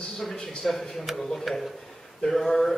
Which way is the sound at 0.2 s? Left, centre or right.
Centre.